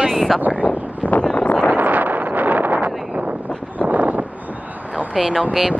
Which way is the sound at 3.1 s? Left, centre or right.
Right.